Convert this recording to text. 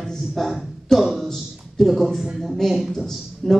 Participar, todos, pero con fundamentos, no.